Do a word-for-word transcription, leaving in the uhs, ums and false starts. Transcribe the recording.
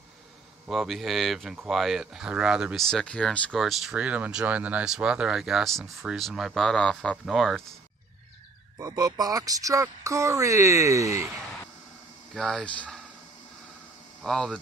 Well behaved and quiet. I'd rather be sick here in scorched freedom enjoying the nice weather, I guess, than freezing my butt off up north. Bubba Box Truck Corey! Guys, all the